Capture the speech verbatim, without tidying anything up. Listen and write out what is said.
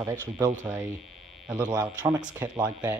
I've actually built a, a little electronics kit like that.